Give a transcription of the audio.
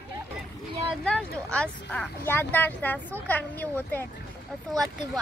Я однажды осу кормил вот это, вот.